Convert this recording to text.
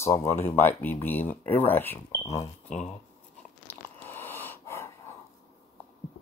Someone who might be being irrational. Mm-hmm.